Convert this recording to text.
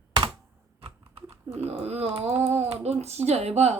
넌 진짜 에바야.